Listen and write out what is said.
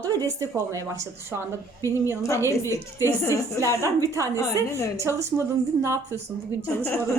Ve destek olmaya başladı şu anda. Benim yanımda en Tam destek. büyük destekçilerden bir tanesi. Aynen öyle. Çalışmadığım gün ne yapıyorsun? Bugün çalışmadın.